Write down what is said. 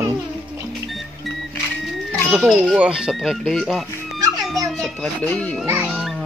Itu tuh, wah, strike deui ah. Strike deui. Wah.